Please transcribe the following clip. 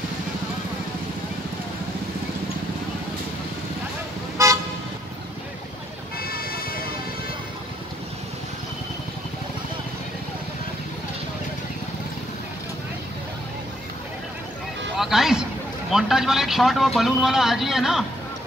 Guys, montage वाला एक shot, वो बलून वाला आज ही है ना?